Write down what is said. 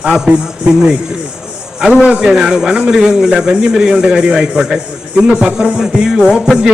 ആ ബിൽ പിൻവലിക്കും. അതുപോലെ തന്നെയാണ് വനമൃഗങ്ങളുടെ വന്യമൃഗങ്ങളുടെ കാര്യമായിക്കോട്ടെ, ഇന്ന് പത്രവും TV open.